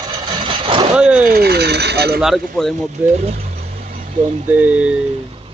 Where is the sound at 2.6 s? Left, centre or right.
Centre.